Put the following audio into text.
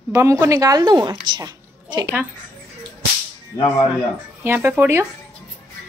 बम को निकाल दूं? अच्छा ठीक है। यहाँ पे फोड़ियो।